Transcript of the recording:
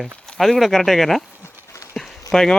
అది కూడా కరెక్టే కదా? పైగా.